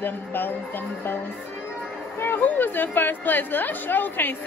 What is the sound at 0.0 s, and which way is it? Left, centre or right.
A woman's voice, left.